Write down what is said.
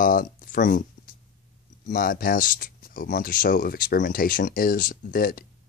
From my past month or so of experimentation is that